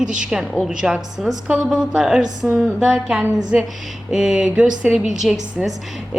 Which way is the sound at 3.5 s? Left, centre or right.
Right.